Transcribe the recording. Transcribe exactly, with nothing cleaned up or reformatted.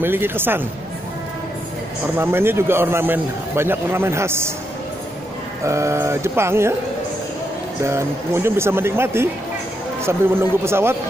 Memiliki kesan. Ornamennya juga ornamen, banyak ornamen khas uh, Jepang ya. Dan pengunjung bisa menikmati sambil menunggu pesawat.